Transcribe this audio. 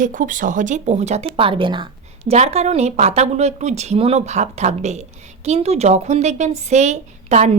খুব সহজে পৌঁছাতে পারবে না, যার কারণে পাতাগুলো একটু ঝিমোনো ভাব থাকবে। কিন্তু যখন দেখবেন সে তার